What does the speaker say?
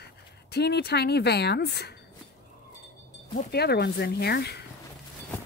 Teeny tiny Vans. Hope the other one's in here.